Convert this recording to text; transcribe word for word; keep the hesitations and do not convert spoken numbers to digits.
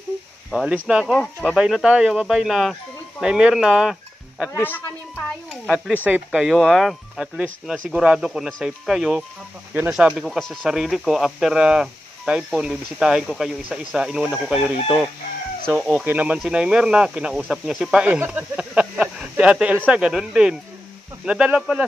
O, alis na ako. Bye-bye na tayo. Bye-bye na. Nay Mirna. At least Wala na kaming payong. At least safe kayo ha. At least nasigurado ko na safe kayo. Opo. Yun ang sabi ko kasi sa sarili ko, after uh, typhoon, bibisitahin ko kayo isa-isa. Inuna ko kayo rito. So okay naman si Nay Mirna, kinausap niya si Paeng. Si Ate Elsa, ganun din. Nadala pala.